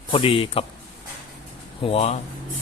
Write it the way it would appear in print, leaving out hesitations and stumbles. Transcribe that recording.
พอดีกับ หัว